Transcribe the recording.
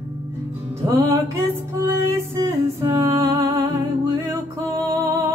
Darkest places I will call.